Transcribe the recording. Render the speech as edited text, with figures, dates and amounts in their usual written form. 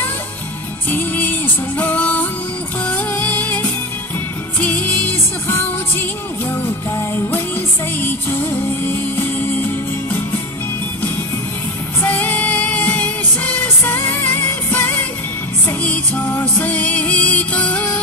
今生轮回，几时豪情又该为谁追？谁是谁非，谁错谁对？